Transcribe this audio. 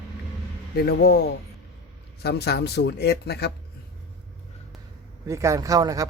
Lenovo 330S นะครับ วิธีการเข้านะครับ